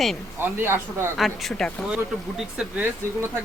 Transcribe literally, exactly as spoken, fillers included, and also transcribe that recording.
Same. Only আটশো টাকা করে। আটশো টাকা। তো একটু বুটিক্সের ড্রেস যেগুলো থাকবে।